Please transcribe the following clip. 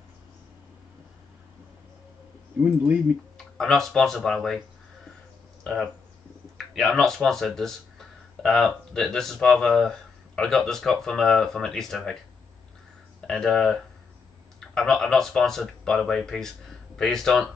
You wouldn't believe me. I'm not sponsored, by the way. Yeah, I'm not sponsored. This is part of a. I got this cup from an Easter egg, and I'm not sponsored, by the way. Please, please don't.